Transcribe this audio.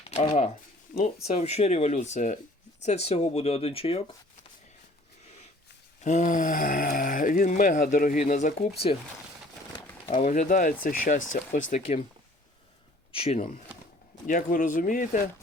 Ага, ну це взагалі революція. Це всього буде один чайок. Він мега дорогий на закупці. А виглядає це щастя ось таким чином. Як ви розумієте,